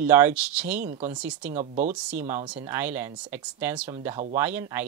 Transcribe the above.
Large chain consisting of both seamounts and islands extends from the Hawaiian